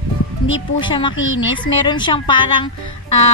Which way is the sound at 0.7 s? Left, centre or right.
Centre.